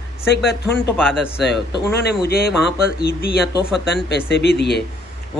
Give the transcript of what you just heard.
सेक थुन तो पादस्य, तो उन्होंने मुझे वहाँ पर ईदी या तोहफ़तन पैसे भी दिए।